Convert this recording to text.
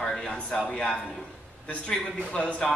Party on Selby Avenue. The street would be closed off.